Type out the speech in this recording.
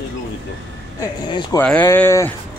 Scusa.